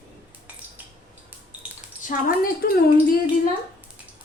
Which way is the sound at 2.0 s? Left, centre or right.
Left.